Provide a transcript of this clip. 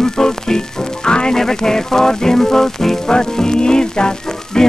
Dimple cheeks. I never cared for dimple cheeks, but she's got.